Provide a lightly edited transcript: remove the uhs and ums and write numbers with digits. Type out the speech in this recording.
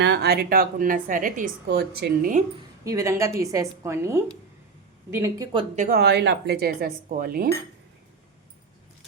అరిటాకు ఉన్నా సరే తీసుకోవచ్చండి. ఈ విధంగా తీసేసుకొని దీనికి కొద్దిగా ఆయిల్ అప్లై చేసేసుకోవాలి.